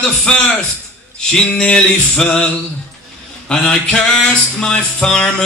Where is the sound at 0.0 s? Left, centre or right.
Centre.